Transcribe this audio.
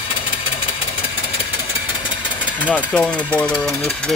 I'm not selling the boiler on this video.